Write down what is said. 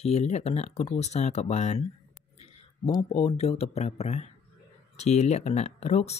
ជាលក្ខណៈគ្រួសារក៏បាន បងប្អូនយកទៅប្រើប្រាស់ជាលក្ខណៈរក